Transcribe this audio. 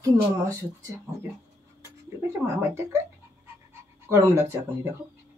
কি 9 মাস হচ্ছে, দেখেছো মামার গরম লাগছে এখনই দেখো।